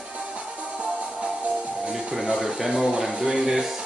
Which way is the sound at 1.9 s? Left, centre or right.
Centre.